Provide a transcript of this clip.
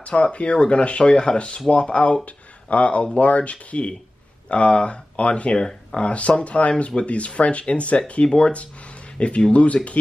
Top here, we're going to show you how to swap out a large key on here. Sometimes with these French inset keyboards, if you lose a key,